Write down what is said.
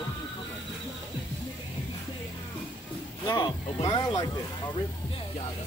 No, mine like that already. Yeah.